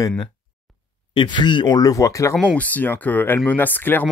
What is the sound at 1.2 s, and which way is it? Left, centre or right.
Speech, left.